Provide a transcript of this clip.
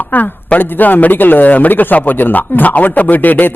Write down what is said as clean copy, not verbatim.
படிச்சுட்டு அவன் medical shop வச்சிருந்தான். அவன்கிட்ட போயிட்டு, டேய்.